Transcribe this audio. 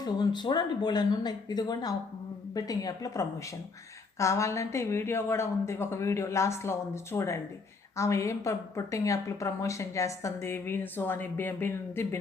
చూడండి, బోల్డన్ని ఉన్నాయి. ఇదిగోండి బెట్టింగ్ యాప్లో ప్రమోషన్. కావాలంటే వీడియో కూడా ఉంది, ఒక వీడియో లాస్ట్లో ఉంది చూడండి. ఆమె ఏం బెట్టింగ్ యాప్లు ప్రమోషన్ చేస్తుంది, వీన్సో అని బిన్.